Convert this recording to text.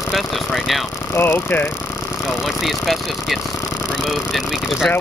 Asbestos right now. Oh, okay. So once the asbestos gets removed, then we can start. Is that